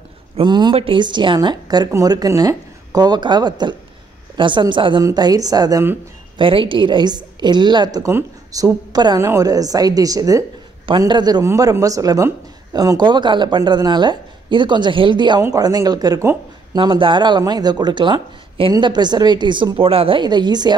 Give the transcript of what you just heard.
ரொம்ப டேஸ்டியான கருக்கு முறுக்குன்னு கோவக்காய் வத்தல், ரசம் சாதம், தயிர் சாதம், வெரைட்டி ரைஸ் எல்லாத்துக்கும் சூப்பரான ஒரு சைட் டிஷ் இது. பண்ணுறது ரொம்ப ரொம்ப சுலபம். கோவக்காயில் பண்ணுறதுனால இது கொஞ்சம் ஹெல்த்தியாகவும் குழந்தைங்களுக்கு இருக்கும். நாம் தாராளமாக இதை கொடுக்கலாம். எந்த ப்ரிசர்வேட்டிவ்ஸும் போடாத இதை ஈஸியாக.